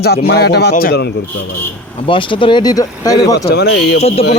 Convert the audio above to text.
জাত মানে একটা বাচ্চা ধারণ করতে পারবে। বয়সটা তো রেডি টাইপের বাচ্চা, মানে 14।